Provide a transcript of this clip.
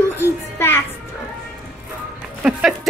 Who eats faster?